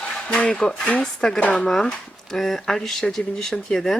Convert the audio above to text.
Mojego Instagrama Alicia91.